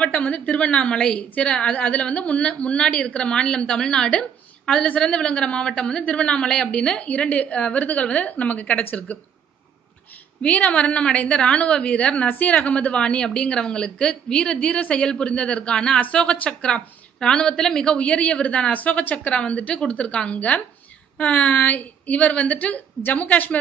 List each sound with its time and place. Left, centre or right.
0.0 s a woman's voice: left
10.4 s a woman's voice: left